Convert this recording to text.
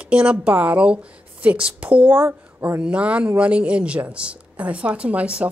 In a bottle, fix poor or non-running engines. And I thought to myself,